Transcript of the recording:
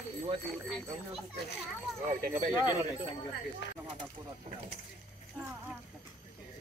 Oh, we can come back again.